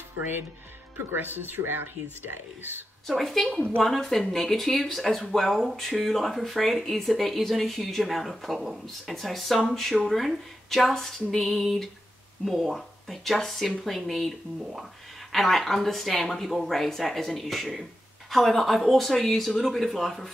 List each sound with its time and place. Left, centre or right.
0.2 s speech: right
3.1 s speech: centre
15.3 s speech: centre